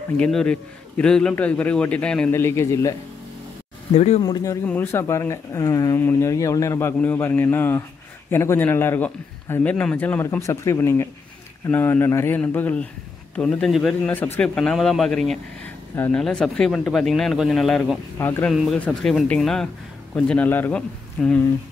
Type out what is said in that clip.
அங்கேருந்து ஒரு 20 கிலோமீட்டர் அதுக்கு பிறகு ஓட்டிட்டேன், எனக்கு எந்த லீக்கேஜ் இல்லை. இந்த வீடியோ முடிஞ்ச வரைக்கும் முழுசாக பாருங்கள். முடிஞ்ச வரைக்கும் எவ்வளோ நேரம் பார்க்க முடியுமோ பாருங்கள், ஏன்னா எனக்கு கொஞ்சம் நல்லாயிருக்கும். அதுமாரி நம்ம சேனல் மறக்காம சப்ஸ்கிரைப் பண்ணிங்க. நான் நிறைய நண்பர்கள் 95 பேர் இன்னும் சப்ஸ்கிரைப் பண்ணாமல் தான் பார்க்குறீங்க. அதனால் சப்ஸ்கிரைப் பண்ணிட்டு பார்த்தீங்கன்னா எனக்கு கொஞ்சம் நல்லாயிருக்கும். பார்க்குற நண்பர்கள் சப்ஸ்கிரைப் பண்ணிட்டீங்கன்னா கொஞ்சம் நல்லாயிருக்கும்.